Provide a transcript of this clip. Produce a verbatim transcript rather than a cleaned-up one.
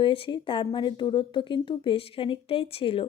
রয়েছি, তার মানে দূরত্ব কিন্তু বেশ খানিকটাই ছিল।